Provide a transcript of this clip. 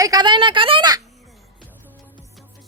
এই কাদায় না, কাদায় না।